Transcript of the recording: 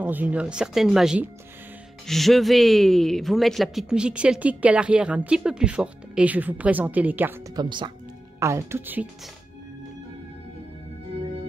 Dans une certaine magie. Je vais vous mettre la petite musique celtique à l'arrière un petit peu plus forte et je vais vous présenter les cartes comme ça. À tout de suite.